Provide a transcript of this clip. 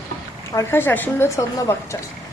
Arkadaşlar, şimdi tadına bakacağız.